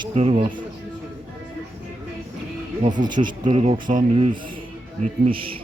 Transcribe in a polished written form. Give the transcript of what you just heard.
Çeşitleri var. Waffle çeşitleri 90, 100, 70.